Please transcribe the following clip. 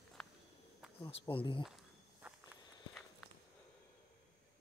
Olha as pombinhas.